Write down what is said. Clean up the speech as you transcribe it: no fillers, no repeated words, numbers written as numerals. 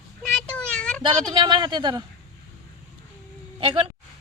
না, তুমি আমার ধরো, তুমি আমার হাতে ধরো এখন।